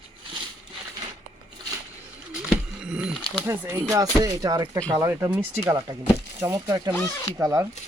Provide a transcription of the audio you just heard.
তো ফ্রেন্ডস, এইটা আছে, এটা আরেকটা কালার, এটা মিষ্টি কালারটা কিন্তু চমৎকার একটা মিষ্টি কালার।